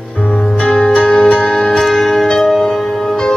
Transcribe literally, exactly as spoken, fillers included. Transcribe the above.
(no speech)